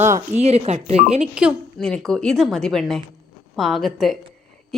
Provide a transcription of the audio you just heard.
ഈ ഒരു കട്ട് എനിക്കും നിനക്കും ഇത് മതി പെണ്ണെ, പാകത്ത്.